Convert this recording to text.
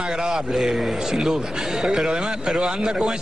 Agradable, sin duda. Pero además, pero anda con